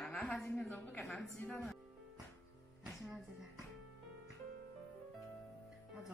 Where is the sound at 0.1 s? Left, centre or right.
Left.